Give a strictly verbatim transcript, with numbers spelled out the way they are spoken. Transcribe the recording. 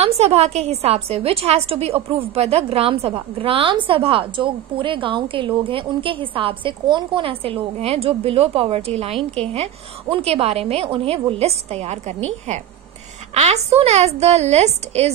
सभा के हिसाब से, which has to be approved by the Gram Sabha. ग्राम सभा जो पूरे गांव के लोग हैं, उनके हिसाब से कौन कौन ऐसे लोग हैं जो below poverty line के हैं, उनके बारे में उन्हें वो लिस्ट तैयार करनी है। As soon as the list is